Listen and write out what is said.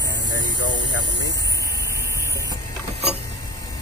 And there you go, we have a leak.